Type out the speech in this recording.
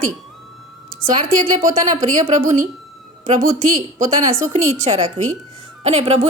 સ્વાર્થી એટલે પોતાના પ્રિય પ્રભુથી પોતાના સુખની ઈચ્છા રાખવી અને પ્રભુ.